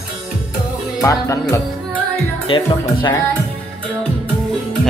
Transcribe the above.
Bass đánh lực, chép rất là sáng.